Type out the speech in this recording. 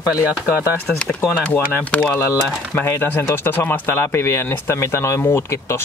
Peli jatkaa tästä sitten konehuoneen puolelle. Mä heitän sen tuosta samasta läpiviennistä, mitä noin muutkin tossa.